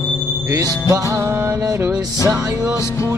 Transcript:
Es panaru esai.